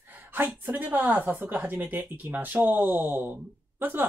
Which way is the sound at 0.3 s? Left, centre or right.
Right.